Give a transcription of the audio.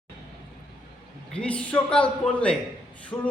গ্রীষ্মকাল পড়লে শুরু।